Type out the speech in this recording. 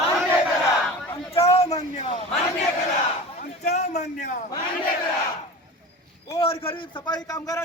आमच्या मागण्या, आमच्या मागण्या. गोर गरीब सफाई कामगार.